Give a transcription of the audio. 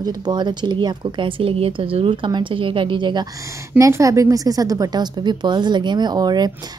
मुझे तो बहुत अच्छी लगी, आपको कैसी लगी है तो ज़रूर कमेंट से शेयर कर दीजिएगा। नेट फैब्रिक में इसके साथ दुपट्टा, उस पर भी पर्ल्स लगे हुए और।